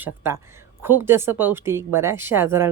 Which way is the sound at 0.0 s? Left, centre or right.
Centre.